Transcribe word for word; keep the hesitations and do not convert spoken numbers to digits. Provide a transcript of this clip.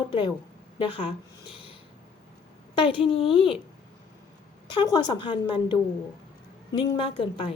ดเร็วนะคะ แต่ทีนี้ ถ้าความสัมพันธ์มันดู นิ่งมากเกินไป